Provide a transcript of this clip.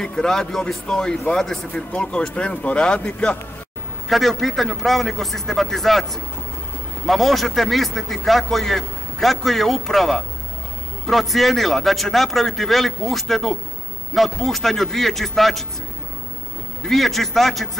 Radi ovi 120 ili koliko već trenutno radnika. Kad je u pitanju pravilnik o sistematizaciji, ma možete misliti kako je uprava procijenila da će napraviti veliku uštedu na otpuštanju dvije čistačice. Dvije čistačice.